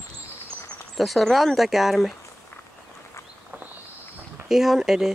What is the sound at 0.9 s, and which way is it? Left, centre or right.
Speech, centre.